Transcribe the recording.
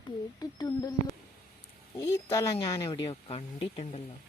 കേട്ടിട്ടുണ്ടല്ലോ. ഈ തല ഞാൻ എവിടെയോ കണ്ടിട്ടുണ്ടല്ലോ.